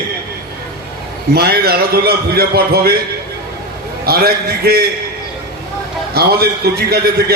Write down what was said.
মায়ের আরাধনা পূজা পাঠ হবে, আর একদিকে আমাদের কচিকাঁচা থেকে।